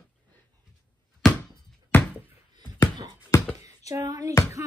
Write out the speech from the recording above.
Okay. So I don't need to come.